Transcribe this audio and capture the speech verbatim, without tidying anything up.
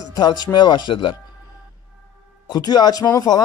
Tartışmaya başladılar. Kutuyu açmamı falan.